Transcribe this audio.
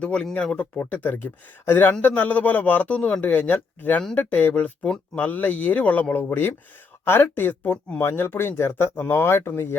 ഇതുപോലെ ഇങ്ങനെ അങ്ങോട്ട് പൊട്ടിത്തെറിക്കും. അത് രണ്ടും നല്ലതുപോലെ വറുത്തു കണ്ടു കഴിഞ്ഞാൽ 2 ടേബിൾ സ്പൂൺ നല്ല എരിവുള്ള മുളക് പൊടിയും 1/2 ടീസ്പൂൺ മഞ്ഞൾപ്പൊടിയും ചേർത്ത് നന്നായിട്ടൊന്ന്